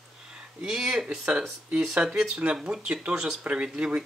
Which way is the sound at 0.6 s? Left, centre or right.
Centre.